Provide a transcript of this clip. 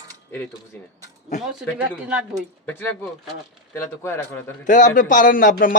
এটাই তো বুঝি না। মসুরি ব্যক্তি নাকবই। ব্যক্তি রাখবো তাহলে তো কয়রা করা দরকার। তাহলে আপনি পারেন না, আপনার।